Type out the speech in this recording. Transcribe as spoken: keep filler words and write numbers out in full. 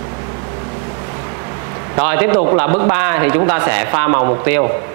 Rồi tiếp tục là bước ba thì chúng ta sẽ pha màu mục tiêu.